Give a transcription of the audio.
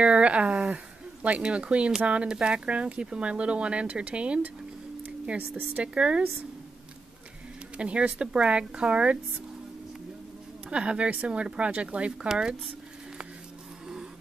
Lightning McQueen's on in the background, keeping my little one entertained. Here's the stickers. And here's the brag cards. Very similar to Project Life cards.